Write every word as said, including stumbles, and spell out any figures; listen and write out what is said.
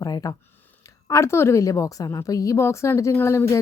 കേട്ടോ. അടുത്തൊരു വലിയ ബോക്സാണ്. അപ്പോൾ ഈ ബോക്സ് കണ്ടിട്ട് നിങ്ങളെല്ലാം വിചാരിക്കും.